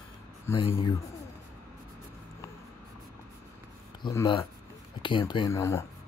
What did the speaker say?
Main you. 'Cause I'm not, I can't paint no more.